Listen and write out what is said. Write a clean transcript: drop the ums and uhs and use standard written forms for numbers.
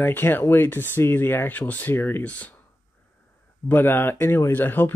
I can't wait to see the actual series. But anyways, I hope